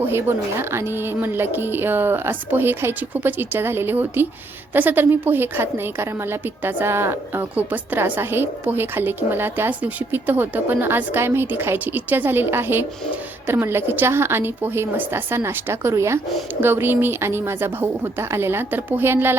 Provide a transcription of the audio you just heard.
पोहे बनवूया आणि म्हणलं की आज पोहे खायची खूपच इच्छा झालेली होती. तसं तर मी पोहे खात नाही, कारण मला पित्ताचा खूपच त्रास आहे. पोहे खाल्ले की मला त्याच दिवशी पित्त होतं, पण आज काय माहिती खायची इच्छा झालेली आहे. तर म्हणलं की चहा आणि पोहे मस्त असा नाश्ता करूया. गौरी, मी आणि माझा भाऊ होता आलेला. तर पोह्यांना.